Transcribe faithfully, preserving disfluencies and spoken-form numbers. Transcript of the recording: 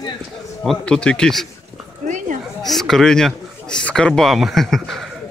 От тут якісь скриня з скарбами.